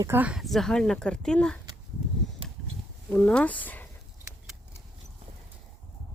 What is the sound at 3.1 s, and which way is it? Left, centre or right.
Speech, centre.